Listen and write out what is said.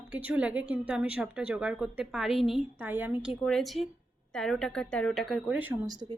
কিছু লাগে, কিন্তু আমি সবটা জোগাড় করতে পারিনি। তাই আমি কি করেছি, 13 টাকার 13 টাকার করে সমস্ত কিছু।